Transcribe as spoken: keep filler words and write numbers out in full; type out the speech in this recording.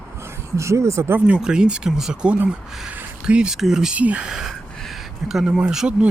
Жили за давньоукраїнськими законами Київської Русі, яка не має жодного.